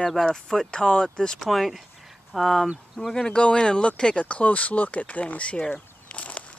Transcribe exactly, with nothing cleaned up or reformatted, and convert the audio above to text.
About a foot tall at this point. Um, we're gonna go in and look, take a close look at things here.